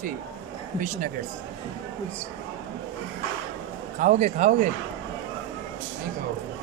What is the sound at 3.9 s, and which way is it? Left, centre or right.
Speech, right.